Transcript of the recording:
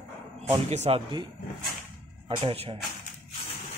Hall के साथ भी अटैच है।